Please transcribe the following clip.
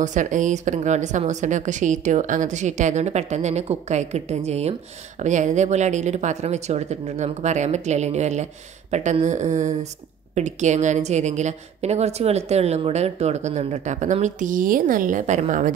ഈ സ്പ്രിംഗ് റോളിന്റെ സമോസയുടെ ഒക്കെ ഷീറ്റ് അങ്ങനത്തെ ഷീറ്റ് ആയതുകൊണ്ട് പെട്ടെന്ന് തന്നെ കുക്കായി കിട്ടുകയും ചെയ്യും. അപ്പോൾ ഞാനിതേപോലെ അടിയിലൊരു പാത്രം വെച്ച് കൊടുത്തിട്ടുണ്ട്. നമുക്ക് പറയാൻ പറ്റില്ലല്ലോ ഇനി വല്ല പെട്ടെന്ന് പിടിക്കുക എങ്ങാനും ചെയ്തെങ്കിൽ. പിന്നെ കുറച്ച് വെളുത്ത എള്ളും കൂടെ ഇട്ട് കൊടുക്കുന്നുണ്ട് കേട്ടോ. അപ്പോൾ നമ്മൾ തീ നല്ല പരമാവധി.